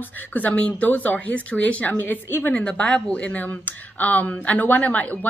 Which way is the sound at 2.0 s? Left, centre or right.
Left.